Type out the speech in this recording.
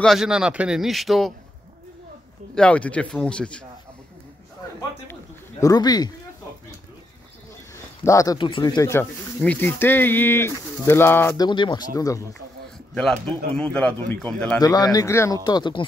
Gajena na pene ništo. Ia uite ce frumusețe. Rubi. Da, tătuțul, uite aici. Mititei de la... De unde e, mă? De unde? De la nu de la Dumicom, de la Negreanu. De la Negreanu, tată, cum.